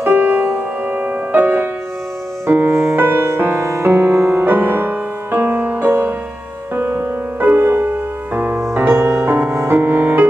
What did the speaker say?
(no speech)